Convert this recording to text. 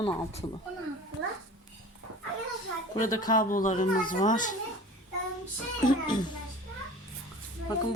16'lı. 16'lı. Arkadaşlar Burada kablolarımız var. Böyle şey arkadaşlar. Bakın.